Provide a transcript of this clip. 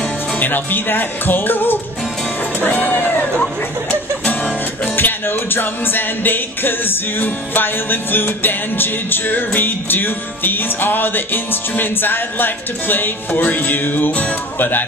And I'll be that cold. Piano, drums, and a kazoo, violin, flute, and didgeridoo. These are the instruments I'd like to play for you. But I